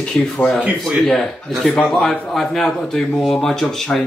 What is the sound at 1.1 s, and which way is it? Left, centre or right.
A man's voice, centre.